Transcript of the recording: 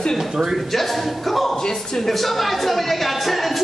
Three. Just, come on. Just two. If somebody tell me they got 10 and